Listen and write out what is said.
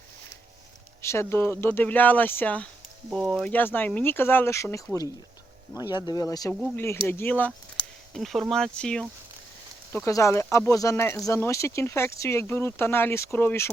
Ще додивлялася, бо я знаю, мені казали, що не хворіють. Ну, я дивилася в гуглі, гляділа інформацію. То казали, або заносять інфекцію, як беруть аналіз крові, що